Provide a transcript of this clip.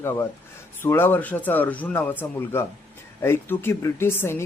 गावात 16 वर्षाचा अर्जुन नावाचा मुलगा ऐकतो की ब्रिटिश सैनिक.